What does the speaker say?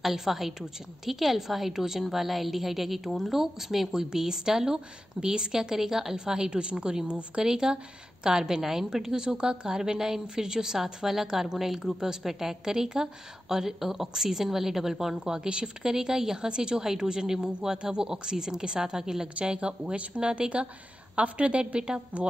Alpha hydrogen, ठीक है। Alpha hydrogen वाला एल्डिहाइड या कीटोन लो, उसमें कोई बेस डालो, बेस क्या करेगा, अल्फा हाइड्रोजन को रिमूव करेगा, कार्बेनाइन प्रोड्यूस होगा, कार्बेनाइन फिर जो साथ वाला कार्बोनाइल ग्रुप है उस पर अटैक करेगा और ऑक्सीजन वाले डबल बॉन्ड को आगे शिफ्ट करेगा। यहाँ से जो हाइड्रोजन रिमूव हुआ था वो ऑक्सीजन के साथ आगे लग जाएगा, OH बना देगा। आफ्टर that बेटा